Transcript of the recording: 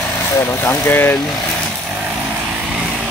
Ayan o, si Uncle.